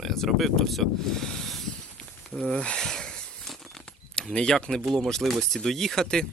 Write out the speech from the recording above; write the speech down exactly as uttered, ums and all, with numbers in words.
Я зробив, то все. Е, Ніяк не було можливості доїхати.